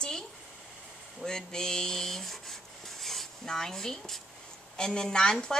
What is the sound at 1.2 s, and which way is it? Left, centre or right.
Rub, centre.